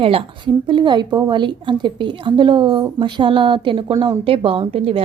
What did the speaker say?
సింపుల్గా అయిపోవాలి అని చెప్పి అందులో మసాలా తినకుండా ఉంటే బాగుంటుంది.